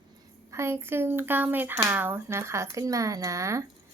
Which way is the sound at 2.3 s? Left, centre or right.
Right.